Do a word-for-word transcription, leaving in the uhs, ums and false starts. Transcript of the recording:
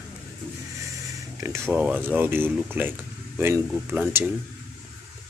twenty-four hours, how do you look like when you go planting?